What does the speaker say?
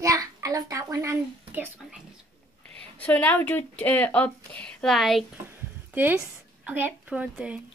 Yeah, I love that one and this one and this one. So now do up like this. Okay. Put the.